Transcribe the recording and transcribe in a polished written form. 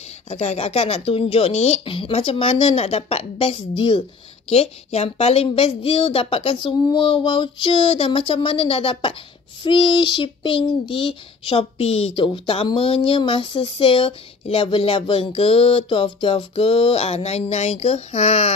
Akak nak tunjuk ni macam mana nak dapat best deal. Okay, yang paling best deal dapatkan semua voucher dan macam mana nak dapat free shipping di Shopee. Terutamanya masa sale 11.11 ke, 12.12 ke, 9.9 ke. Ha.